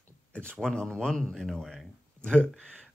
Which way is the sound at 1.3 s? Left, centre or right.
Centre.